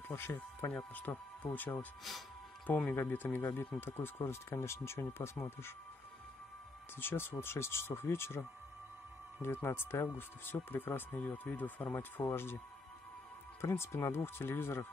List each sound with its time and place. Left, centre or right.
0.1 s speech: left
0.7 s speech: left
2.9 s speech: left
3.3 s speech: left
7.0 s speech: left
13.6 s speech: left